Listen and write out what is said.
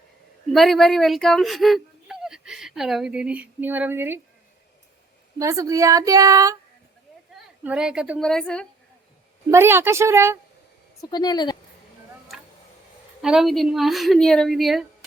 ಬರ್ರಿ ಬರ್ರಿ, welcome. ಆರಾಮಿದ್ದೀನಿ, ನೀವು ಆರಾಮಿದ್ದೀರಿ? ಬಾ ಸುಪ್ರಿಯಾ, ಆದ್ಯಾ ಬರೇ ಅಕ್ಕ, ತುಂಬ ಬರಾಯ್ಸು. ಬರ್ರಿ ಆಕಾಶ್ ಅವ್ರ. ಸುಕನ್ಯಾ ಇಲ್ಲ. ಆರಾಮಿದ್ದೀನಿ ಮಾ, ನೀ ಆರಾಮಿದೀಯ?